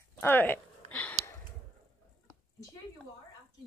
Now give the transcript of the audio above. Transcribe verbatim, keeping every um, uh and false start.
Alright. And here you are after.